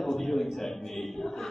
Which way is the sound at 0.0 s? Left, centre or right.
Centre.